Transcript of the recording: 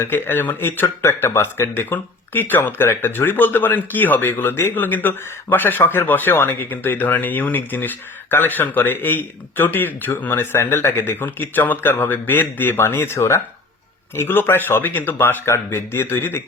যেমন এই ছোট্ট একটা বাস্কেট দেখুন, কি চমৎকার একটা ঝুড়ি বলতে পারেন। কি হবে এগুলো দিয়ে? এগুলো কিন্তু বাসায় শখের বসে অনেকে কিন্তু এই ধরনের ইউনিক জিনিস কালেকশন করে। এই চটির মানে স্যান্ডেলটাকে দেখুন কি চমৎকার ভাবে বেত দিয়ে বানিয়েছে ওরা। এগুলো প্রায় সবই কিন্তু বাঁশ কাঠ বেত দিয়ে তৈরি।